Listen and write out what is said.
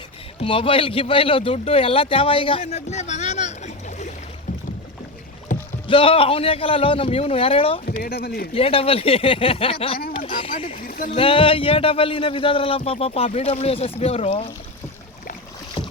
Mobile ಗಿಬೈಲು ದುಡ್ಡು ಎಲ್ಲ ತ್ಯಾವ ಈಗ. ಲೋ, ಅವನು ಯಾಕಲ್ಲ ಲೋ, ನಮ್ಮ ಇವನು ಯಾರು ಹೇಳು? AEE. AEEನ ಬಿದ್ದಾದ್ರಲ್ಲ ಪಾಪ BWSSB ಅವರು.